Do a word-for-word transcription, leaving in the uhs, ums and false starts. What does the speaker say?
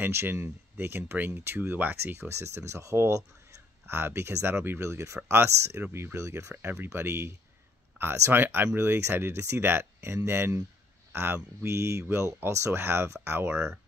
Attention they can bring to the Wax ecosystem as a whole, uh, because that'll be really good for us. It'll be really good for everybody. Uh, so I, I'm really excited to see that. And then uh, we will also have our